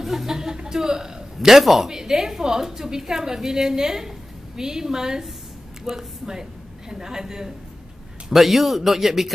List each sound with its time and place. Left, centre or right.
0.0 s a sound: centre
0.3 s a sound: right
0.7 s a man's voice: centre
1.6 s a woman's voice: centre
1.9 s a woman's voice: right
8.3 s a woman's voice: centre